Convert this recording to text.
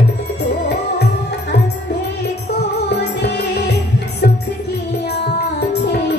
ओ अंधे को दे सुख की आंखें।